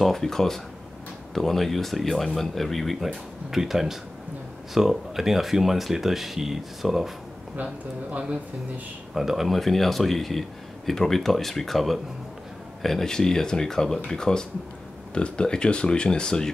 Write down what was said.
Off because the owner used the ear ointment every week, right? 3 times. Yeah. So I think a few months later, he sort of But the ointment finished. The ointment finished, so he probably thought it's recovered, and actually he hasn't recovered because the actual solution is surgical.